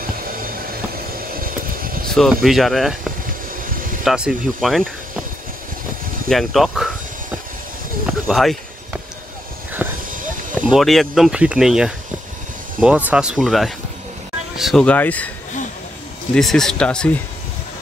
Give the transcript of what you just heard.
सो अभी जा रहे हैं टासी व्यू पॉइंट गैंगटॉक। भाई बॉडी एकदम फिट नहीं है, बहुत सांस फूल रहा है। So guys this is Tashi.